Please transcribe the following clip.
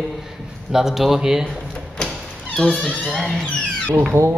Another door here. Doors for days. Little hallway.